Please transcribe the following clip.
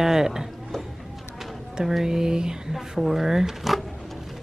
Got 3 and 4.